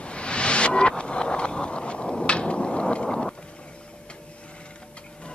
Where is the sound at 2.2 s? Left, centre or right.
Left.